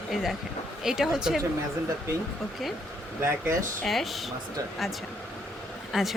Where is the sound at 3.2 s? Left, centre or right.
Right.